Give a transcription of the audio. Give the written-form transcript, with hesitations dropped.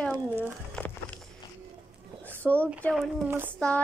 Olmuyor. Soğukça oynaması daha.